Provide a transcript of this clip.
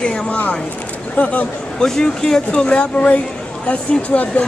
Damn high. Would you care to elaborate? That seems to have been